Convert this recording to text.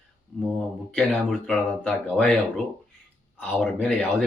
ಮುಖ್ಯ ನ್ಯಾಯಮೂರ್ತಿಗಳಾದಂಥ ಗವಾಯಿ ಅವರು ಅವರ ಮೇಲೆ ಯಾವುದೇ.